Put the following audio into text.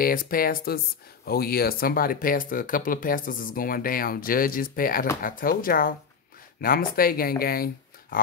Ass pastors. Oh yeah, somebody pastor, a couple of pastors is going down. Judges, I told y'all. Namaste, gang gang.